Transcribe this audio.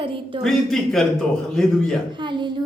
करीतो. प्रीती करतो. Hallelujah. Hallelujah.